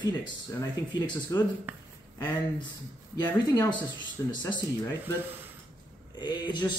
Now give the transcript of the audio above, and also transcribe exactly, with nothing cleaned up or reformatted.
Phoenix, and I think Phoenix is good. And yeah, everything else is just a necessity, right? But it just.